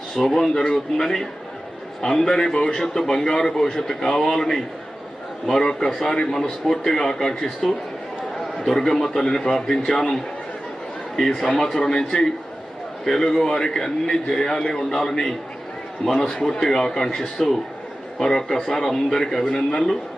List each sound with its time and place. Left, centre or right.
0.3 s a man's voice: centre
11.2 s a man's voice: centre